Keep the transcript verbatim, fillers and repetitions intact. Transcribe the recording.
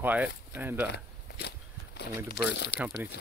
Quiet and uh, only the birds for company.